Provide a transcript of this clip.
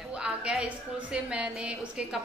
वो आ गया है स्कूल से, मैंने उसके कपड़े।